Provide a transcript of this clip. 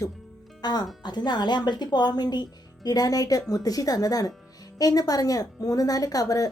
ആ, അത് നാളെ അമ്പലത്തിൽ പോകാൻ വേണ്ടി ഇടാനായിട്ട് മുത്തശ്ശി തന്നതാണ് എന്ന് പറഞ്ഞ് 3-4 കവറ്.